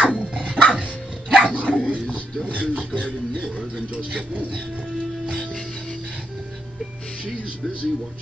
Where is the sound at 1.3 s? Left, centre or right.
Right.